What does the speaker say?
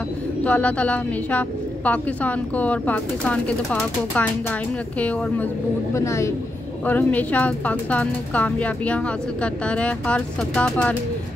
तो अल्लाह ताला हमेशा पाकिस्तान को और पाकिस्तान के दिफ़ा को कायम दायम रखे और मज़बूत बनाए और हमेशा पाकिस्तान कामयाबियाँ हासिल करता रहे हर सतह पर।